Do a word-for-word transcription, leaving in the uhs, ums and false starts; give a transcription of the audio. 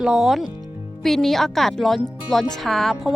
ร้อน ปีนี้อากาศร้อนร้อนช้าเพราะ